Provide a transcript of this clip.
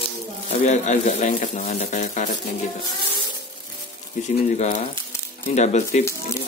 Tapi agak lengket, nah, ada kayak karetnya gitu. Di sini juga ini double tip, ini.